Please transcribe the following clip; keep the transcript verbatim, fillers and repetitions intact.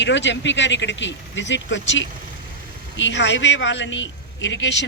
ఈరోజు ఎంపీ గారు ఇక్కడికి విజిట్కి వచ్చి ఈ హైవే వాళ్ళని, ఇరిగేషన్.